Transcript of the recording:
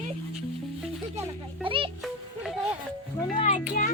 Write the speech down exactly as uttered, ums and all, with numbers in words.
अरे.